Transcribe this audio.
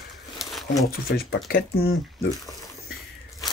Haben wir noch zufällig Plaketten? Nö.